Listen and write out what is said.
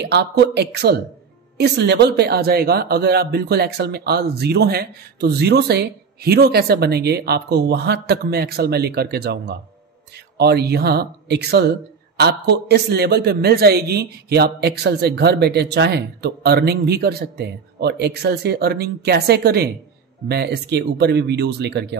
आपको एक्सेल इस लेवल पे आ जाएगा। अगर आप बिल्कुल एक्सेल में आज जीरो हैं तो जीरो से हीरो कैसे बनेंगे, आपको वहां तक मैं एक्सेल में लेकर के जाऊंगा। और यहां एक्सेल आपको इस लेवल पे मिल जाएगी कि आप एक्सेल से घर बैठे चाहें तो अर्निंग भी कर सकते हैं। और एक्सेल से अर्निंग कैसे करें, मैं इसके ऊपर भी वीडियोस लेकर के।